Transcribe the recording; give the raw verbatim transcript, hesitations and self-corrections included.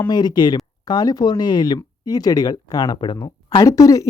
അമേരിക്കയിലും കാലിഫോർണിയയിലും ഈ ചെടികൾ കാണപ്പെടുന്നു. അടുത്തൊരു.